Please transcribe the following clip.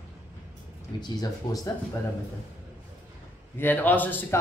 which is of course the perimeter. If they had asked us to